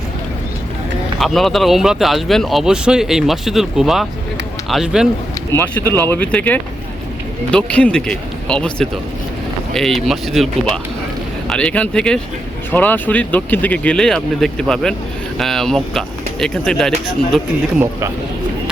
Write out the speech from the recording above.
আপনারা যারা উমরাতে আসবেন অবশ্যই এই মসজিদুল কুবা আসবেন। মসজিদুল নববী থেকে দক্ষিণ দিকে অবস্থিত এই মসজিদুল কুবা। আর এখান থেকে সরাসরি দক্ষিণ দিকে গেলেই আপনি দেখতে পাবেন মক্কা। এখান থেকে ডাইরেক্ট দক্ষিণ দিকে মক্কা।